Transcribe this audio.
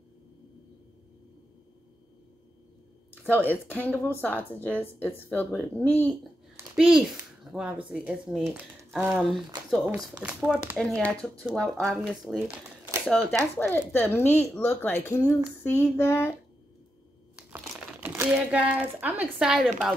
So it's kangaroo sausages. It's filled with meat, beef. Well, obviously it's meat. So it's four in here. I took two out, obviously. So that's what the meat looked like. Can you see that? Yeah, guys, I'm excited about